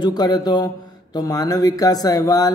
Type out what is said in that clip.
રજૂ કર્યો હતો? તો માનવ વિકાસ અહેવાલ.